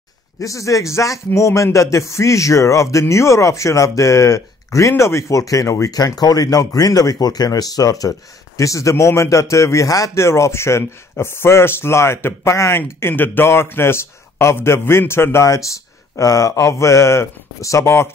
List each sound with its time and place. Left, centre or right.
0.4 s speech: left
8.5 s speech: left
10.1 s speech: left
15.4 s speech: left